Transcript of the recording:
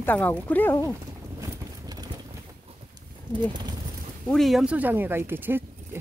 따가고 그래요. 이제 우리 염소장애가 이렇게.